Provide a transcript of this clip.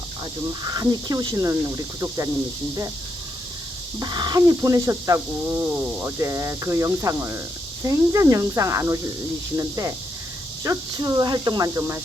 아주 많이 키우시는 우리 구독자님이신데 많이 보내셨다고 어제 그 영상을 생전 영상 안 올리시는데 쇼츠 활동만 좀.